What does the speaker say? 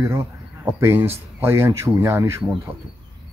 A pénzt, ha ilyen csúnyán is mondható.